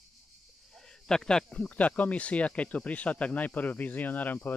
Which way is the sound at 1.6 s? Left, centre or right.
Left.